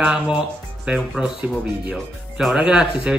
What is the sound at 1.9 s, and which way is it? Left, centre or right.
Speech, centre.